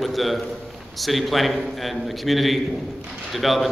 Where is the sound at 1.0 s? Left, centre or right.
Centre.